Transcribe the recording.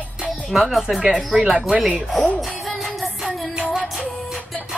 My girl said get it free like Willie. Oh.